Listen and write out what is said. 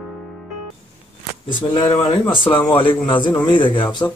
बिस्मिल्लाहिर्रहमानिर्रहीम। अस्सलाम वालेकुम नाज़रीन, उम्मीद है कि आप सब।